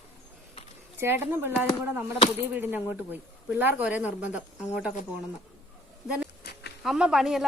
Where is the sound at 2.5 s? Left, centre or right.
Right.